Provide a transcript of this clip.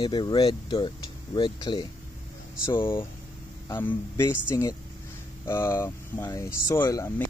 Maybe red dirt, red clay. So I'm basting it, my soil, I'm